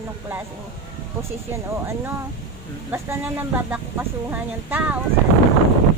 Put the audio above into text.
Anong klaseng posisyon o ano. Basta na nang babako kasuhan yung tao sa.